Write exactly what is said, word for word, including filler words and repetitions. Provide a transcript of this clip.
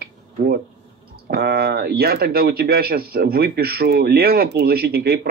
Вот. А, я тогда у тебя сейчас выпишу левого полузащитника и